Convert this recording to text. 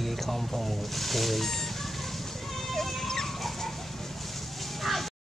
ខំផងមួយ។